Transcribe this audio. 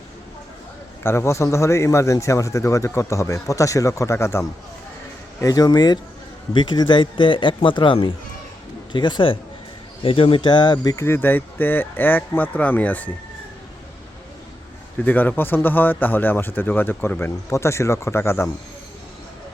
কারো পছন্দ হলে ইমার্জেন্সি আমার সাথে যোগাযোগ করতে হবে। 85 লক্ষ টাকা দাম। এই জমির বিক্রির দায়িত্বে একমাত্র আমি, ঠিক আছে? এই জমিটা বিক্রির দায়িত্বে একমাত্র আমি আছি। যদি কারো পছন্দ হয় তাহলে আমার সাথে যোগাযোগ করবেন। 85 লক্ষ টাকা দাম।